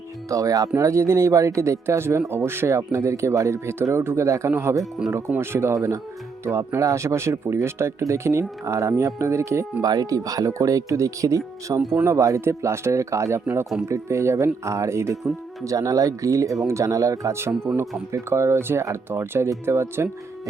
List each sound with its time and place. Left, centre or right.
0.3 s speech: right
0.8 s speech: right
2.6 s speech: right
5.0 s speech: centre
5.4 s speech: right
5.7 s speech: right
9.8 s speech: right
15.6 s speech: right
18.1 s speech: right